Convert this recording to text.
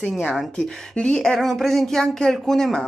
Insegnanti. Lì erano presenti anche alcune mamme.